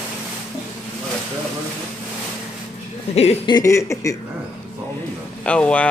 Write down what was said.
You like a stab right here? Yeah, it's all in there. Oh, wow.